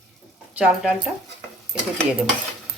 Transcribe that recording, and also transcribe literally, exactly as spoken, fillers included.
চাল ডালটা এতে দিয়ে দেবো।